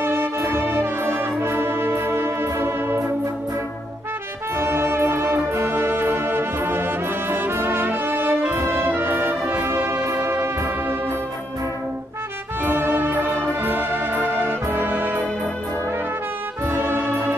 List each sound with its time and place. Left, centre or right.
0.0 s music: right
4.6 s music: right
12.6 s music: right
16.6 s music: right